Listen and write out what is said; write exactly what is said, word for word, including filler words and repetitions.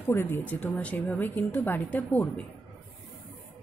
করে দিয়েছি, তোমরা সেইভাবেই কিন্তু বাড়িতে পড়বে।